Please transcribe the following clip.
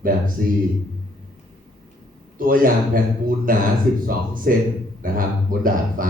แบบ C ตัวอย่างแผ่นปูนหนา 12 เซนนะครับบนดาดฟ้า